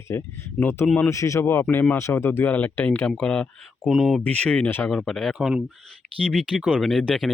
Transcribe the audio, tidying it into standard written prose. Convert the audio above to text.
নতুন মানুষ হিসেবেও আপনি মাসে হয়তো 2-2.5 লাখ টাকা ইনকাম করা কোনো বিষয়ই না সাগর পাড়ে। এখন কি বিক্রি করবেন? এই দেখেন।